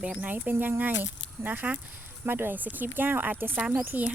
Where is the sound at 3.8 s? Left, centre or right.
Right.